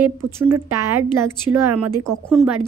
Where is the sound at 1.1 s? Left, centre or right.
Right.